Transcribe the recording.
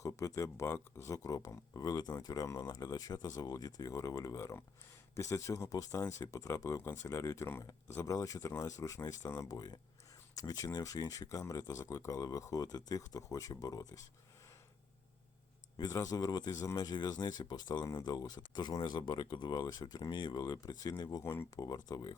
Захопити бак з окропом, вилити на тюремного наглядача та заволодіти його револьвером. Після цього повстанці потрапили в канцелярію тюрми, забрали 14 рушниць та набої, відчинивши інші камери та закликали виходити тих, хто хоче боротись. Відразу вирватися за межі в'язниці повсталим не вдалося, тож вони забарикадувалися в тюрмі і вели прицільний вогонь по вартових.